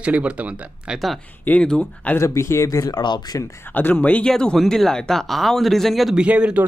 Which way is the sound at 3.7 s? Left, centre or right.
Left.